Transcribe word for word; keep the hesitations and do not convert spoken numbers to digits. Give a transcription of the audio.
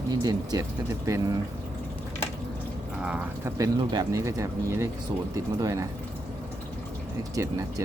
นี่เด่นเจ็ดก็จะเป็น อ่าถ้าเป็นรูปแบบนี้ก็จะมีเลขศูนย์ติดมาด้วยนะ เลขเจ็ดนะ